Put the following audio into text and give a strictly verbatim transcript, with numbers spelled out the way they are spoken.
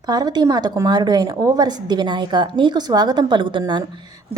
పార్వతీమాత కుమారుడు అయిన ఓ వరసిద్ధి వినాయక, నీకు స్వాగతం పలుకుతున్నాను.